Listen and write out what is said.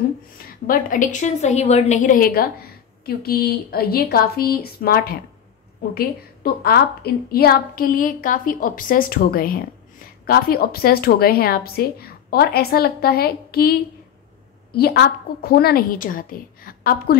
But addiction सही word नहीं रहेगा क्योंकि ये काफ़ी स्मार्ट हैं। ओके, तो ये आपके लिए काफ़ी ऑब्सेस्ड हो गए हैं, काफ़ी ऑब्सेस्ड हो गए हैं आपसे, और ऐसा लगता है कि ये आपको खोना नहीं चाहते, आपको।